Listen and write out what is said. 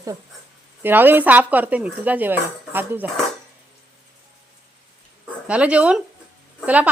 चल. ते राहू दे, मी साफ करते. मी तुझा जेवायला हात तुझा झालं जेवून. चला.